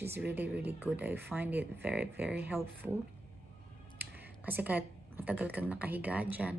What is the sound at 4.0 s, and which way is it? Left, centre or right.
Speech, centre.